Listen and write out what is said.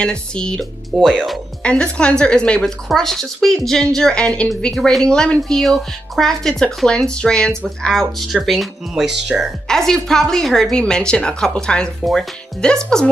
Aniseed oil. And this cleanser is made with crushed sweet ginger and invigorating lemon peel, crafted to cleanse strands without stripping moisture. As you've probably heard me mention a couple times before, this was